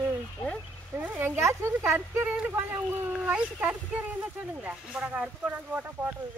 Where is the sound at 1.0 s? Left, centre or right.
Right.